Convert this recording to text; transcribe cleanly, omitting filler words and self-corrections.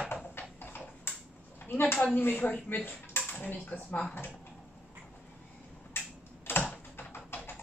Irgendwann nehme ich euch mit, wenn ich das mache.